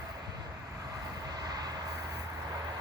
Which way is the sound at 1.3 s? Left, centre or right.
Right.